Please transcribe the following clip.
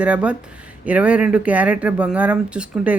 హైదరాబాద్ 22 క్యారెట్ల బంగారం చూసుకుంటే.